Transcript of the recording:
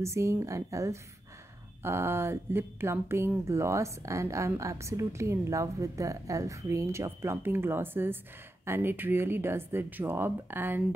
Using an e.l.f. Lip plumping gloss, and I'm absolutely in love with the e.l.f. range of plumping glosses, and it really does the job. And